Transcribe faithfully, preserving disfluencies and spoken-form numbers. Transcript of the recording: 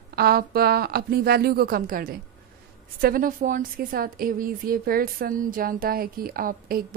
आप अपनी वैल्यू को कम कर दें। Seven of wands के साथ एरीज, ये पर्सन जानता है कि आप एक।